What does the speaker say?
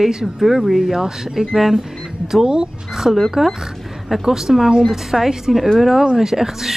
Deze Burberry jas. Ik ben dol gelukkig. Hij kostte maar €115. Hij is echt